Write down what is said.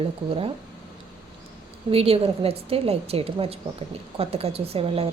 కూర. వీడియో కనుక నచ్చితే లైక్ చేయడం మర్చిపోకండి. కొత్తగా చూసే వాళ్ళు.